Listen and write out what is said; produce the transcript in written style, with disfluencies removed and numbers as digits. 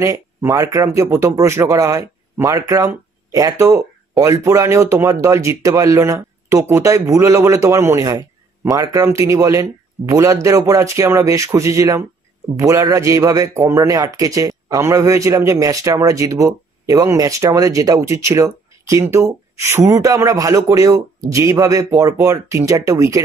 মার্করামকে প্রথম প্রশ্ন করা হয়, মার্করাম, এত অল্প রানেও তোমার দল জিততে পারলো না, তো কোথায় ভুল হলো বলে তোমার মনে হয়? মার্করাম তিনি বলেন, বোলারদের ওপর আজকে আমরা বেশ খুশি ছিলাম। বোলাররা যেইভাবে কম রানে আটকেছে, আমরা ভেবেছিলাম যে ম্যাচটা আমরা জিতবো এবং ম্যাচটা আমাদের জেতা উচিত ছিল, কিন্তু শুরুটা আমরা ভালো করেও যেইভাবে পরপর 3-4টে উইকেট।